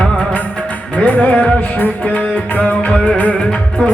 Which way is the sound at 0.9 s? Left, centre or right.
Left.